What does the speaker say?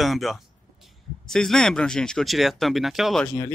Thumb, ó. Vocês lembram, gente, que eu tirei a thumb naquela lojinha ali?